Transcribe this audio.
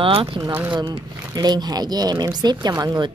Thì mọi người liên hệ với em ship cho mọi người.